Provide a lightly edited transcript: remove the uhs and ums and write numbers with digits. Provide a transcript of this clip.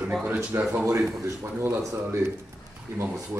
Niko reći da je favorit protiv Španjolaca, ali imamo svoje.